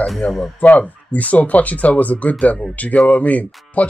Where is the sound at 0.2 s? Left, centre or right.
Left.